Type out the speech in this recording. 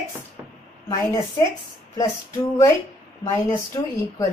Minus x plus 2y minus 2 equal.